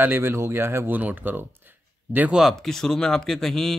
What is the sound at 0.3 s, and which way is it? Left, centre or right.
Speech, right.